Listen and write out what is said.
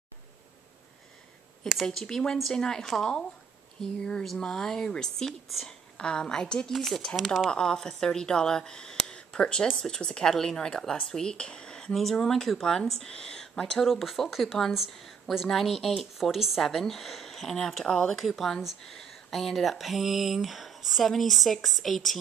It's H-E-B Wednesday night haul. Here's my receipt. I did use a $10 off a $30 purchase, which was a Catalina I got last week. And these are all my coupons. My total before coupons was $98.47, and after all the coupons, I ended up paying $76.18.